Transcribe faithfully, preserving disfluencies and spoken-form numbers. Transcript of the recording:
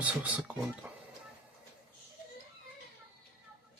В секунду.